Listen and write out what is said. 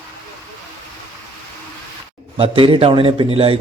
ബത്തേരി ടൗണിനെ പിന്നിലായി.